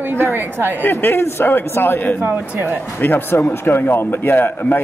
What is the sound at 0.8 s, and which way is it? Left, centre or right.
Speech, left.